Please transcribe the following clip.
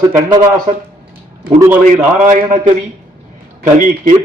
Kannadasan, Udumalai Narayana Kavi, Kavi K.